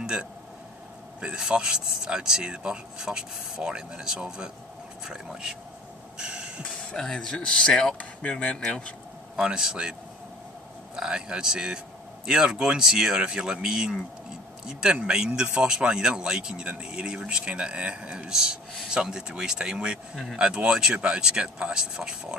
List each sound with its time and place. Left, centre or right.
0.0 s a sound: centre
1.2 s speech: centre
6.1 s a sound: centre
6.6 s speech: centre
8.0 s speech: left
9.4 s speech: centre
11.0 s speech: centre